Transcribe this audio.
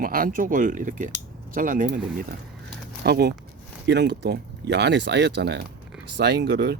안쪽을 이렇게 잘라내면 됩니다. 하고 이런 것도 이 안에 쌓였잖아요. 쌓인 거를.